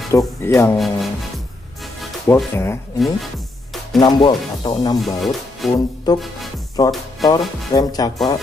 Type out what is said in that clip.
Untuk yang boltnya ini 6 bolt atau 6 baut untuk rotor rem cakram.